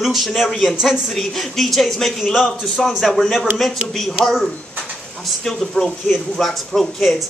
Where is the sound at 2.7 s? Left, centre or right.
Centre.